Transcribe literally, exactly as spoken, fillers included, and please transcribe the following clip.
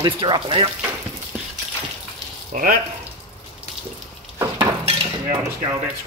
Lift her up and out. Like that. Now I'll just go about